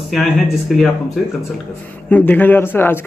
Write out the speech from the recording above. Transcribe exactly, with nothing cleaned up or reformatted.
समस्याएं हैं जिसके लिए आप हमसे कंसल्ट कर सकते हैं। देखा जा रहा है सर आज।